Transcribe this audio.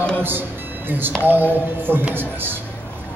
Commerce is all for business.